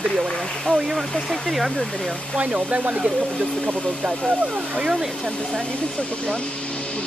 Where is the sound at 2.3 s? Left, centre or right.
Right.